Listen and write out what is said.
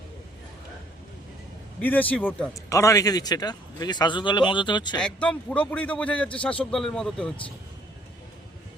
বিদেশি ভোটার। কারা রেখে দিচ্ছে এটা? এটা কি শাসক দলের মদতে হচ্ছে? একদম পুরোপুরি তো বোঝা যাচ্ছে শাসক দলের মদতে হচ্ছে।